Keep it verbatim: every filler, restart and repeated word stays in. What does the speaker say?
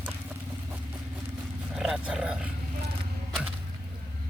Cerrar, cerrar.